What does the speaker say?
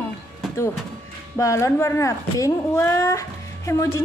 Tuh, balon warna pink. Wah, emojinya.